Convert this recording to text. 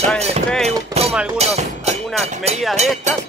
Través de Facebook, toma algunas medidas de estas.